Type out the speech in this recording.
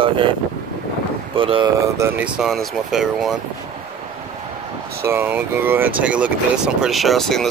Out here, but that Nissan is my favorite one. So we're gonna go ahead and take a look at this. I'm pretty sure I've seen this.